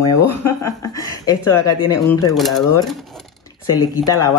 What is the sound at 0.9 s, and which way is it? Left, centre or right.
Speech, centre.